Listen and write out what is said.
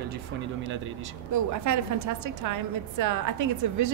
Giffoni 2013. Oh, I've had a fantastic time. I think it's a vision.